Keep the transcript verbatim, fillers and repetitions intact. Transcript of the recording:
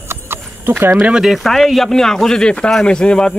तू कैमरे में देखता है या अपनी आंखों से देखता है हमेशा ये बात।